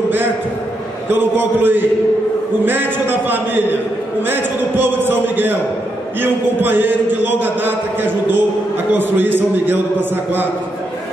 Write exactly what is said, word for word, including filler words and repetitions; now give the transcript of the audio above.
Humberto, que eu não concluí, o médico da família, o médico do povo de São Miguel e um companheiro de longa data que ajudou a construir São Miguel do Passa Quatro.